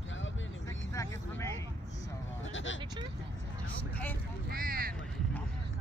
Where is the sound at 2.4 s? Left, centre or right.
Left.